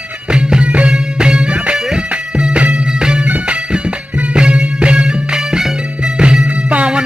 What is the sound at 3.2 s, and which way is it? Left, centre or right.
Music, right.